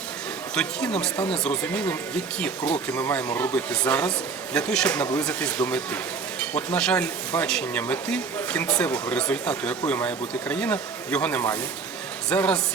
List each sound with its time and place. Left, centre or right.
0.5 s speech: centre